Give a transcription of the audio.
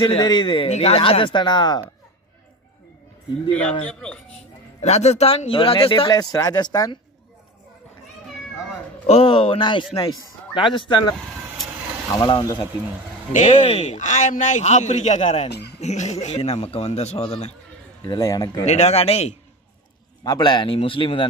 தெரியுது. நீ ராஜஸ்தானா? Rajasthan, you Rajasthan? Native place Rajasthan. Oh, nice nice. ராஜஸ்தான்ல அவளா வந்த சத்தியமா. டேய், I am nice. ஆப்பிரிக்காக்காரன். இது நமக்கு வந்த சோதனை. இதெல்லாம் எனக்கு. டேய் டோகா, டேய். மாப்பிள, நீ முஸ்லீம் தான்.